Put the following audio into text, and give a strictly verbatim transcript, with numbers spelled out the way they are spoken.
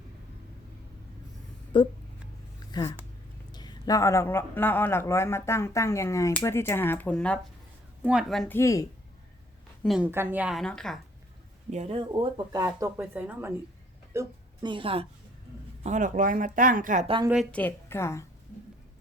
ปึ๊บ ค่ะ เราเอาหลักเราเอาหลักร้อยมาตั้งตั้งยังไง เพื่อที่จะหาผลลัพธ์งวดวันที่ หนึ่งกันยาเนาะค่ะ เดี๋ยวเด้อโอ๊ยประกาศตกไปใส่เนาะบัดนี้อึ๊บนี่ค่ะ เอาหลักร้อยมาตั้งค่ะ ตั้งด้วยเจ็ดค่ะ